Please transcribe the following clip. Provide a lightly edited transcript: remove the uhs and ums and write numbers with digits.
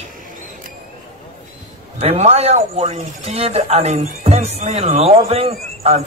The Maya were indeed an intensely loving and